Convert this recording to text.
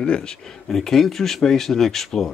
It is. And it came through space and exploded.